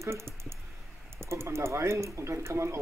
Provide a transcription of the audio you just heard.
Kommt man da rein und dann kann man auch.